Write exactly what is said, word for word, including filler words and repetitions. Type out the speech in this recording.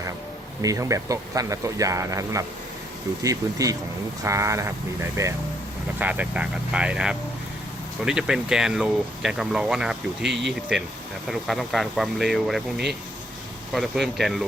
นะครับ มีทั้งแบบโต๊ะสั้นและโต๊ะยาวนะครับสำหรับอยู่ที่พื้นที่ของลูกค้านะครับ มีหลายแบบราคาแตกต่างกันไปนะครับ ตัวนี้จะเป็นแกน low แกนความร้อนนะครับ อยู่ที่ ยี่สิบ เซนนะครับถ้าลูกค้าต้องการความเร็วอะไรพวกนี้ ก็จะเพิ่มแกน low.